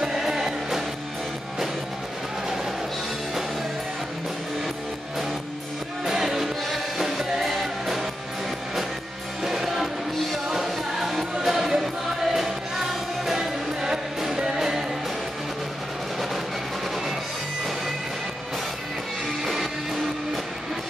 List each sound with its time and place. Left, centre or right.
0.0 s music: centre
6.0 s music: centre
9.4 s music: centre
19.4 s music: centre